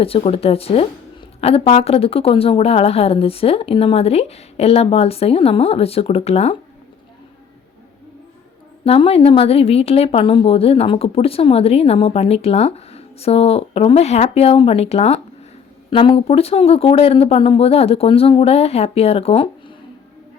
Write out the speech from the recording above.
வச்சு கொடுத்தாச்சு. அது பார்க்குறதுக்கு கொஞ்சம் கூட அழகாக இருந்துச்சு. இந்த மாதிரி எல்லா பால்ஸையும் நம்ம வச்சு கொடுக்கலாம். நம்ம இந்த மாதிரி வீட்டிலே பண்ணும்போது நமக்கு பிடிச்ச மாதிரி நம்ம பண்ணிக்கலாம். ஸோ ரொம்ப ஹாப்பியாகவும் பண்ணிக்கலாம். நமக்கு பிடிச்சவங்க கூட இருந்து பண்ணும்போது அது கொஞ்சம் கூட ஹாப்பியாக இருக்கும்.